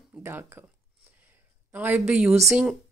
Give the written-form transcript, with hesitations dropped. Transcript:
darker. Now I'll be using